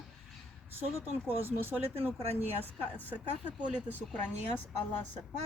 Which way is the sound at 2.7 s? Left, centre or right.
Left.